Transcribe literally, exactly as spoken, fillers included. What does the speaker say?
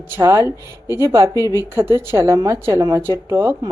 ঝাল, এই যে বাপির বিখ্যাত চেলা মাছ, চেলা মাছের টক।